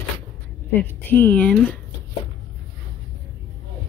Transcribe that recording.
15.